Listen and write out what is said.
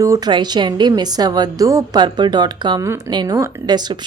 Try చేయండి, miss అవ్వద్దు. purplle.com నేను డిస్క్రిప్షన్.